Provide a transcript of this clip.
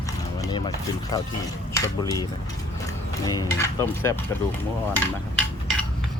วันนี้มากินข้าวที่ชลบุรีนะครับ นี่ต้มแซ่บกระดูกหมูอ่อนนะครับ